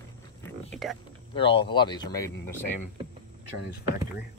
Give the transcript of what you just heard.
A lot of these are made in the same Chinese factory.